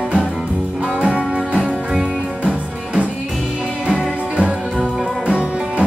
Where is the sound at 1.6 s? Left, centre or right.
Centre.